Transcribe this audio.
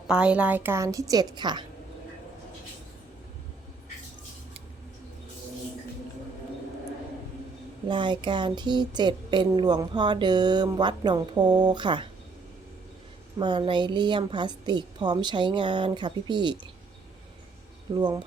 ไปรายการที่ 7 ค่ะ รายการที่ 7 เป็นหลวงพ่อเดิมวัดหนองโพค่ะ มาในเลี่ยมพลาสติกพร้อมใช้งานค่ะพี่ๆหลวง